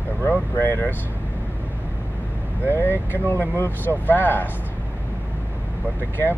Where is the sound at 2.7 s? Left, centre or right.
Left.